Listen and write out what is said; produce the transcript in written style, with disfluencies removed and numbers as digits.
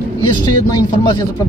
Jeszcze jedna informacja, co prawda.